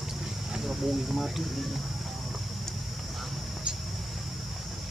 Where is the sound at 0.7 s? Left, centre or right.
Centre.